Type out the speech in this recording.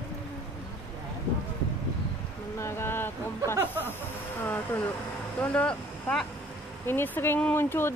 Menara Kompas. Tunggu, tunggu, Pak. Ini sering muncul.